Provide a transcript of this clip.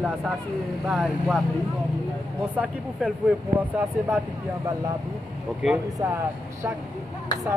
La, sa se bagay bwa plim. Bon, sa ki pou fè l voye kouran, sa se batri ki anba l la tou. Ok. Batri sa, chak sa.